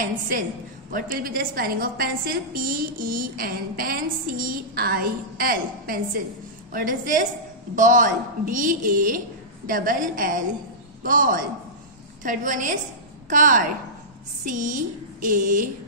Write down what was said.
Pencil. What will be the spelling of pencil? P-E-N, pen, C-I-L, pencil. What is this? Ball. B-A-L-L, ball. Third one is car. C-A.